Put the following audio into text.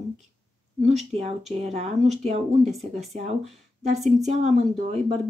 Nu știau ce era, nu știau unde se găseau, dar simțeau amândoi,